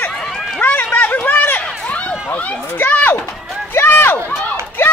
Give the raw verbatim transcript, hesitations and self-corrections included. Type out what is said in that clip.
Run it, baby, run it! Go! Go! Go!